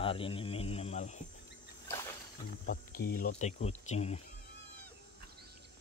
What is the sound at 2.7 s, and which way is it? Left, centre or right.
Speech, left.